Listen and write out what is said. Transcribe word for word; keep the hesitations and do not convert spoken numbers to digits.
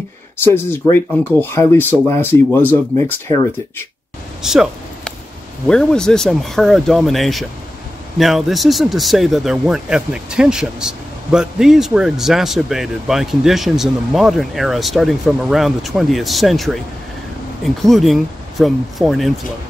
Says his great-uncle Haile Selassie was of mixed heritage. So, where was this Amhara domination? Now, this isn't to say that there weren't ethnic tensions, but these were exacerbated by conditions in the modern era starting from around the twentieth century, including from foreign influence.